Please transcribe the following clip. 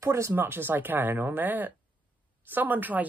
Put as much as I can on there. Someone tried